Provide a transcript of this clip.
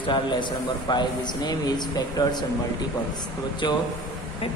Start lesson number 5. Its name is factors and multiples. तो बच्चों,